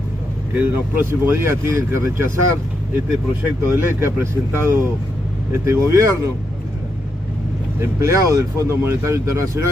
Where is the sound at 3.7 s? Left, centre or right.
Right.